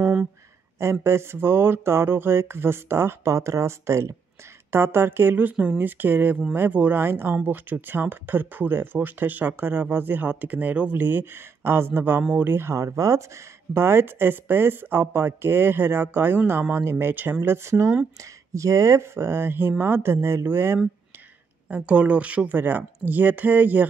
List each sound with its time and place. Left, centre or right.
1.0 s speech: right
4.6 s speech: right
7.0 s speech: right
11.0 s speech: right
12.7 s speech: right
13.8 s speech: right
17.4 s speech: right
18.5 s speech: right
21.6 s speech: right
22.6 s speech: right